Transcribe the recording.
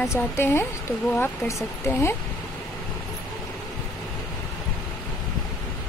चाहते हैं तो वो आप कर सकते हैं।